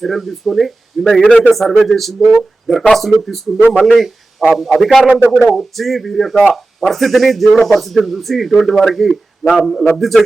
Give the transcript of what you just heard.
చర్యలు తీసుకొని నిన్న ఏదైతే సర్వే చేసిందో, దరఖాస్తులు తీసుకుందో, మళ్ళీ అధికారులంతా కూడా వచ్చి వీరి యొక్క పరిస్థితిని, జీవన పరిస్థితిని చూసి ఇటువంటి వారికి లబ్ధి.